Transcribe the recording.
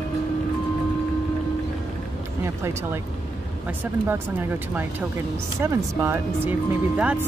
I'm gonna play till like my $7. I'm gonna go to my token 7 spot and see if maybe that's